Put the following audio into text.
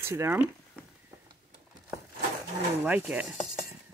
To them. I like it.